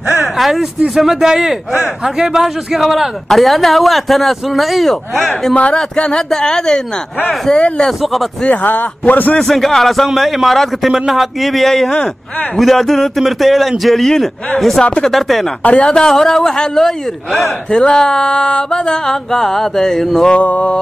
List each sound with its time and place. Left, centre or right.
0.2 s a man's voice: centre
5.5 s mantra: left
5.9 s a sound: centre
7.5 s mantra: centre
7.8 s a man's voice: centre
8.5 s a man's voice: left
9.4 s a man's voice: centre
14.8 s a sound: centre
15.0 s a man's voice: centre
15.6 s mantra: left
15.9 s a sound: centre
20.2 s mantra: left